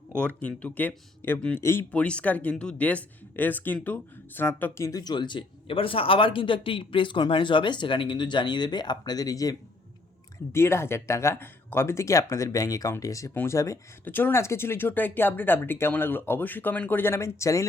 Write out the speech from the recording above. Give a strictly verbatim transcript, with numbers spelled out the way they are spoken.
ওর কিন্তু কে এই পরিষ্কার কিন্তু দেশ এস কিন্তু স্নাতক কিন্তু চলছে। এবার আবার কিন্তু একটি প্রেস কনফারেন্স হবে, সেখানে কিন্তু জানিয়ে দেবে আপনাদের এই যে দেড় হাজার টাকা কবে থেকে আপনাদের ব্যাঙ্ক অ্যাকাউন্টে এসে পৌঁছাবে। তো চলুন, আজকে ছিল ছোট্ট একটি আপডেট। আপডেটটি কেমন লাগলো অবশ্যই কমেন্ট করে জানাবেন। চ্যানেলে।